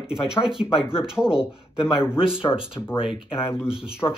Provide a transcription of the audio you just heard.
If I try to keep my grip total, then my wrist starts to break and I lose the structure.